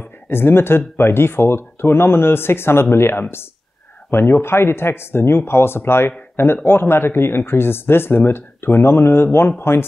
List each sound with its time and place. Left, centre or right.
0.3 s speech: left